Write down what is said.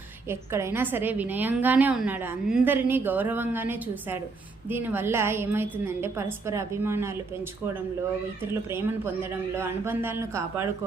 ఎక్కడైనా సరే వినయంగానే ఉన్నాడు, అందరినీ గౌరవంగానే చూశాడు. దీనివల్ల ఏమవుతుందంటే పరస్పర అభిమానాలు పెంచుకోవడంలో, ఇతరుల ప్రేమను పొందడంలో, అనుబంధాలను కాపాడుకో.